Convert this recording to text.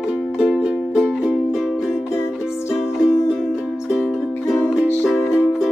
Look at the stars, look how they shine.